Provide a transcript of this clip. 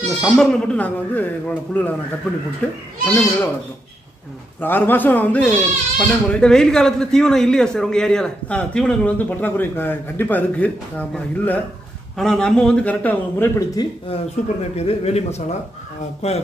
இந்த சம்மரில் மட்டும் நாங்கள் வந்து எங்களோட புல்லுகளை நான் கட் பண்ணி போட்டு பண்ணை முறையில் வளர்க்குறோம். ஒரு 6 மாதம் வந்து பண்ணை முறை. இந்த வெயில் காலத்தில் தீவனம் இல்லையா சார் உங்கள் ஏரியாவில்? தீவனங்கள் வந்து பற்றாக்குறை கண்டிப்பாக இருக்குது. ஆமாம், இல்லை. ஆனால் நம்ம வந்து கரெக்டாக முறைப்படுத்தி சூப்பர் நேப்பியர், வேலி மசாலா,